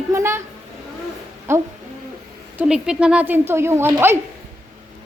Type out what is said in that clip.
Mo na. Oh. Tuligpit na natin to yung ano. Ay!